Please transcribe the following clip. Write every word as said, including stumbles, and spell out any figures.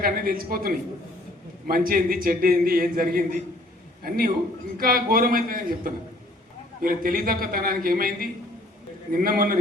అన్నీ తెలిసిపోతున్నాయి. మంచి ఏంది, చెడ్డ ఏంది, ఏం జరిగింది అన్నీ. ఇంకా ఘోరమవుతుందని చెప్తున్నా. వీళ్ళ తెలివితక్కువతనానికి ఏమైంది? నిన్న మొన్న.